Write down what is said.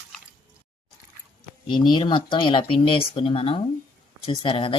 ఈ నీరు మొత్తం ఇలా పిండేసుకుని మనం చూసారు కదా.